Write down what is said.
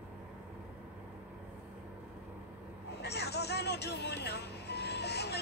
Na sɛ atɔtɔ no du mu no.